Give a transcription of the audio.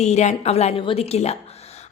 തീരാൻ അവൾ അനുവദിക്കില്ല.